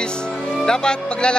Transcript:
Dapat maglala.